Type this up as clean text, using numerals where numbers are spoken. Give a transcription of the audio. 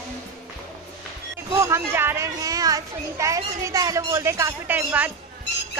देखो हम जा रहे हैं और सुनीता है, सुनीता हेलो बोल दे, काफ़ी टाइम बाद।